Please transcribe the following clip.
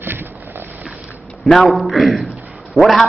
Now, what happened?